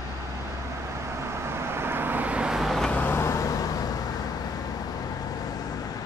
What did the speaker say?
(no speech)